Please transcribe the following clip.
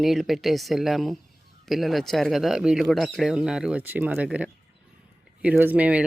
నీళ్ళు పెట్టేసి వెళ్ళాము. పిల్లలు వచ్చారు కదా, వీళ్ళు కూడా అక్కడే ఉన్నారు వచ్చి మా దగ్గర. ఈరోజు మేము.